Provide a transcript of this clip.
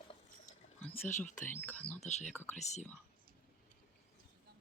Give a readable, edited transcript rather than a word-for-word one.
А це жовтенька, надо же, яка красива.